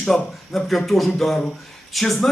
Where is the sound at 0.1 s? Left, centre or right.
Centre.